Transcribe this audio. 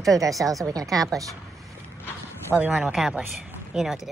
Prove to ourselves that we can accomplish what we want to accomplish. You know what to do.